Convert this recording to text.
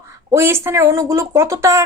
ওই স্থানের অণুগুলো কতটা